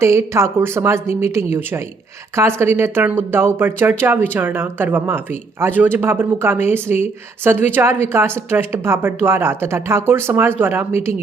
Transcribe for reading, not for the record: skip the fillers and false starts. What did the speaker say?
ઠાકોર સમાજની મીટિંગ યોજાઈ. ખાસ કરીને ત્રણ મુદ્દાઓ પર ચર્ચા વિચારણા કરવામાં આવી. આજરોજ ભાભર મુકામે શ્રી સદવિચાર વિકાસ ટ્રસ્ટ ભાભર દ્વારા તથા ઠાકોર સમાજ દ્વારા મીટિંગ.